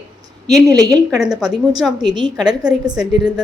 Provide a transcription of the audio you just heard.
இந்நிலையில் கடந்த 13ஆம் தேதி கடற்கரைக்கு சென்றிருந்த